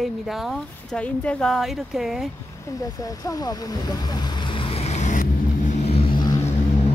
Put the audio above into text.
입니다. 자, 인제가 이렇게 생겼어요. 처음 와봅니다.